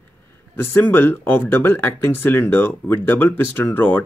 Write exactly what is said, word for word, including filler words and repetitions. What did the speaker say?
The symbol of double acting cylinder with double piston rod.